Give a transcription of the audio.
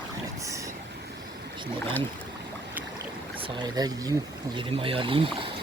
Evet. Şimdi ben sahile gideyim, yerimi ayarlayayım.